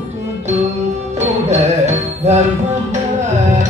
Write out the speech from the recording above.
ధర్మ.